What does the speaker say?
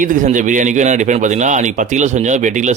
இதுக்கு செஞ்ச பிரியாணிக்கும் என்ன டிஃபரெண்ட் பார்த்தீங்கன்னா, அன்றைக்கி 10 கிலோ செஞ்சோம், இப்போ 8 கிலோ.